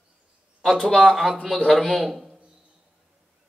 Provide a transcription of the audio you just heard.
অথবা আত্মধর্ম।